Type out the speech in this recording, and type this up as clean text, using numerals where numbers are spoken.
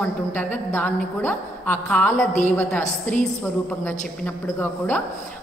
అంటుంటారు కదా, దాన్ని కూడా ఆ కాలదేవత స్త్రీ స్వరూపంగా చెప్పినప్పుడుగా కూడా.